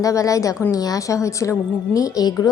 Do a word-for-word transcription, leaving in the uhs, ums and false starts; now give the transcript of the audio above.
সন্ধ্যাবেলায় দেখো নিয়ে আসা হয়েছিল ঘুগনি, এগরোল।